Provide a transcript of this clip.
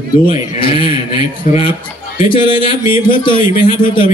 ด้วยนะครับเรียนเชิญเลยนะครับมีเพิ่มเติมอีกไหมครับเพิ่มเติม